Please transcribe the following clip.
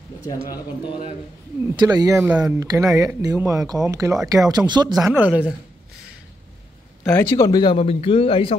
Chèn vào nó còn to ra cơ. Chứ là ý em là cái này ấy, nếu mà có một cái loại keo trong suốt dán vào là được rồi. Đấy, chứ còn bây giờ mà mình cứ ấy xong.